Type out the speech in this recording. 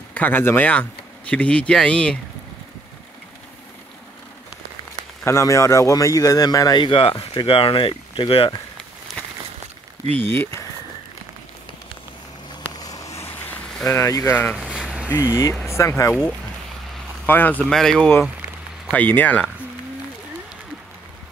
看看怎么样，提提建议。看到没有？这我们一个人买了一个这个样的这个雨衣，一个雨衣3块5，好像是买了有快一年了。